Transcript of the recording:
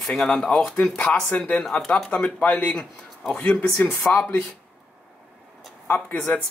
Fengerland auch den passenden Adapter mit beilegen. Auch hier ein bisschen farblich abgesetzt.